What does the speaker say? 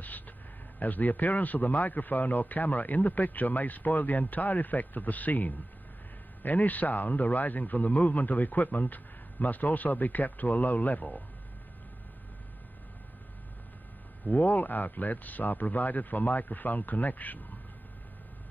As the appearance of the microphone or camera in the picture may spoil the entire effect of the scene. Any sound arising from the movement of equipment must also be kept to a low level. Wall outlets are provided for microphone connection.